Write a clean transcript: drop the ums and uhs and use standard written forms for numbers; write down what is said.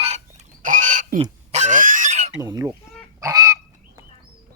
เดี๋ยวหนุนลูก